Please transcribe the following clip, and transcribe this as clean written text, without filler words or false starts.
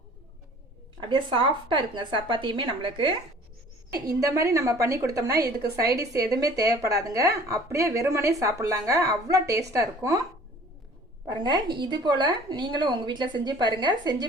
அப்படியே சாஃப்டாக இருக்குங்க சப்பாத்தியுமே நம்மளுக்கு. இந்த மாதிரி நம்ம பண்ணி கொடுத்தோம்னா இதுக்கு சைடிஷ் எதுவுமே தேவைப்படாதுங்க. அப்படியே வெறுமனே சாப்பிட்லாங்க, அவ்வளோ டேஸ்ட்டாக இருக்கும். பாருங்கள், இது போல் நீங்களும் உங்கள் வீட்டில் செஞ்சு பாருங்கள். செஞ்சு